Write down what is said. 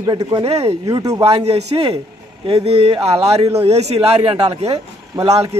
పెట్టుకొని YouTube on చేసి ఏది ఆ లారీలో ఏసీ లారీ అంటే వాళ్ళకి, మళ్ళీ వాళ్ళకి.